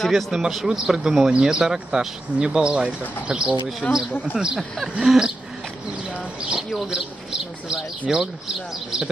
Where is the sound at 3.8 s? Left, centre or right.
Left.